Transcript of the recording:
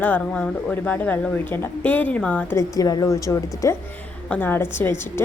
ഇറങ്ങും. അതുകൊണ്ട് ഒരുപാട് വെള്ളം ഒഴിക്കേണ്ട, പേരിന് മാത്രം ഇത്തിരി വെള്ളം ഒഴിച്ച് കൊടുത്തിട്ട് ഒന്ന് അടച്ച് വെച്ചിട്ട്.